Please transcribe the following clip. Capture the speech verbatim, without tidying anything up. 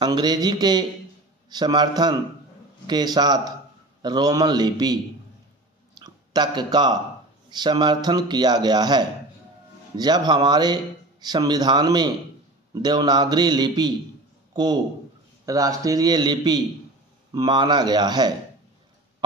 अंग्रेजी के समर्थन के साथ रोमन लिपि तक का समर्थन किया गया है। जब हमारे संविधान में देवनागरी लिपि को राष्ट्रीय लिपि माना गया है।